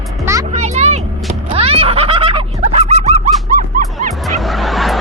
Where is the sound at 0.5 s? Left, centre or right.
Right.